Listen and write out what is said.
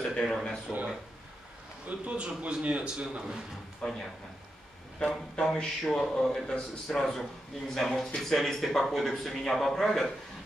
Этой равносуммой? Тот же позднеэоценовый. Понятно. Там еще это сразу, я не знаю, может, специалисты по кодексу меня поправят.